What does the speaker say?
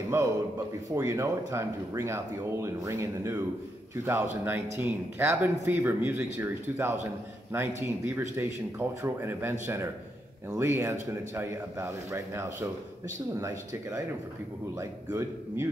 Mode, but before you know it, time to ring out the old and ring in the new. 2019 Cabin Fever Music Series 2019, Beaver Station Cultural and Event Center. And Leanne's going to tell you about it right now. So this is a nice ticket item for people who like good music.